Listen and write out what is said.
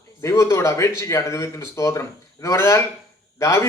ദൈവത്തോട് അപേക്ഷിക്കുകയാണ്. ദൈവത്തിന്റെ സ്തോത്രം. എന്ന് പറഞ്ഞാൽ ദാവീദ്.